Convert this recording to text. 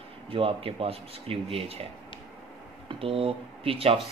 जो आपके पास screw gauge है। तो पिच ऑफ।